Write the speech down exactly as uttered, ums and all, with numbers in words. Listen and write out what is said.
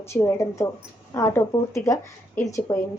వచ్చి వేయడంతో ఆటో పూర్తిగా నిలిచిపోయింది.